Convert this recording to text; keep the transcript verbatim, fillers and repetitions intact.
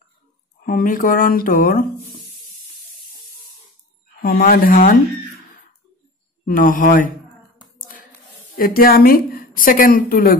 সমীকৰণটোৰ সমাধান নহয়। এতিয়া আমি ছেকেণ্ডটোলৈ।